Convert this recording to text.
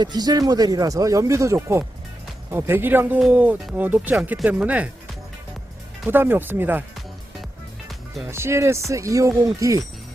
디젤 모델이라서 연비도 좋고 배기량도 높지 않기 때문에 부담이 없습니다. 자, CLS 250D.